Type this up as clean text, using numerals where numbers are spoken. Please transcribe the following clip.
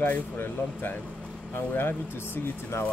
Crying for a long time, and we are happy to see it in our.